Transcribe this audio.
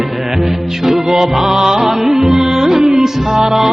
주고받는 사랑.